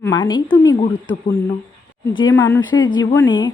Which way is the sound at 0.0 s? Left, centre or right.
Centre.